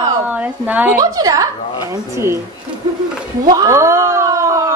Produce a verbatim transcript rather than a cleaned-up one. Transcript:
Oh, that's nice. Who bought you that? Auntie. Wow.